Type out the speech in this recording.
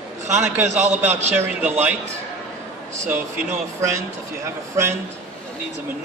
Hanukkah is all about sharing the light. So if you know a friend, if you have a friend that needs a menorah.